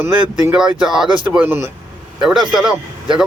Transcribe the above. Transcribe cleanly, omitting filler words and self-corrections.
ഇന്ന് തിങ്കളാഴ്ച ആഗസ്റ്റ് 11. എവിടെ സ്ഥലം?